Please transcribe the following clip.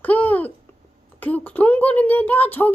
그 동굴인데 내가 저기.